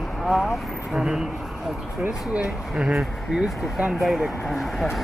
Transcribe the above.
Up from expressway, we used to come direct and pass.